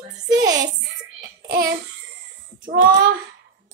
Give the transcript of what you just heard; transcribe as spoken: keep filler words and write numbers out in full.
This and draw.